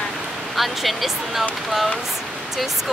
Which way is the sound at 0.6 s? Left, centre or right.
Centre.